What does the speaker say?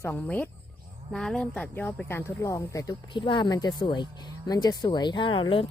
2 เมตร นะเริ่มตัดยอดเป็นการทดลอง แต่ตุ๊กคิดว่ามันจะสวย มันจะสวยถ้าเราเริ่ม